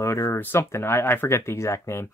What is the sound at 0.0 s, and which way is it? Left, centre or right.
Speech, left.